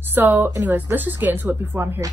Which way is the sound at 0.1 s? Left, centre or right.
Right.